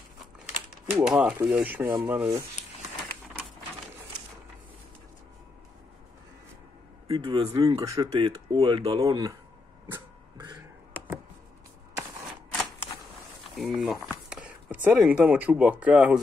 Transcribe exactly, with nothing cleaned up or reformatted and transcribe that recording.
Hú, a hátulja is milyen menő. Üdvözlünk a sötét oldalon. Na, hát szerintem a Chewbaccahoz.